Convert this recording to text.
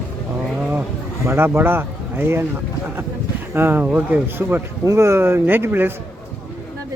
ஓ, படா படா ஐயா. ஆ, okay, super. உங்கள் native place?